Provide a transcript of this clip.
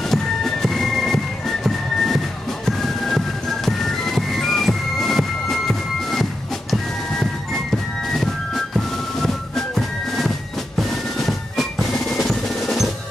(no speech)